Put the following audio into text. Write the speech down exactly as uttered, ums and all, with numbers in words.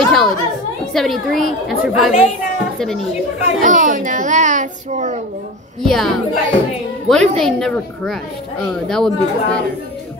Fatalities seventy-three and survivors seventy. Oh, now that's horrible. Yeah. What if they never crashed? Uh, that would be better.